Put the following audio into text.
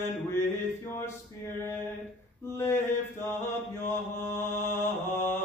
And with your spirit, lift up your hearts.